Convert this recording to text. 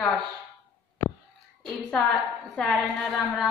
इब सारे नै राम राम।